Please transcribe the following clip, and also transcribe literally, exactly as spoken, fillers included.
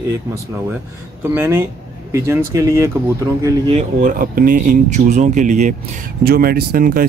एक मसला हुआ है। तो मैंने पिजन्स के लिए, कबूतरों के लिए और अपने इन चूज़ों के लिए जो मेडिसिन का।